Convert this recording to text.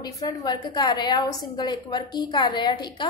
ڈفرنٹ ورک کر رہے آ، اوہ سنگل اک ورک ہی کر رہے آ، ٹھیک آ۔